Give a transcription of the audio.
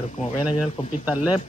Pero como ven, ahí viene el compita Lep.